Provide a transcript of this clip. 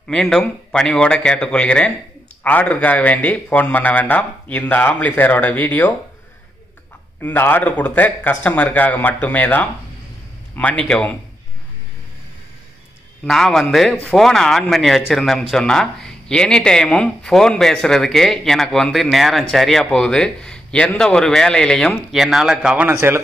மீண்டும் பணிவோடு கேட்டுக்கொள்கிறேன், ஆர்டருக்காக வேண்டி ஃபோன் பண்ண வேண்டாம். இந்த ஆம்பிளிஃபையரோட வீடியோ இந்த ஆர்டர் கொடுத்த கஸ்டமருக்காக மட்டுமே தான், மன்னிக்கவும். நான் வந்து ஃபோனை ஆன் பண்ணி வச்சுருந்தேன்னு சொன்னால் எனி டைமும் ஃபோன் பேசுகிறதுக்கே எனக்கு வந்து நேரம் சரியாக போகுது. எந்த ஒரு வேலையிலையும் என்னால் கவனம் செலுத்த.